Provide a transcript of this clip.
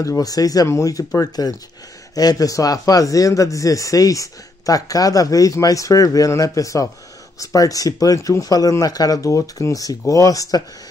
De vocês é muito importante. É, pessoal, a Fazenda 16 tá cada vez mais fervendo, né, pessoal? Os participantes, um falando na cara do outro que não se gosta.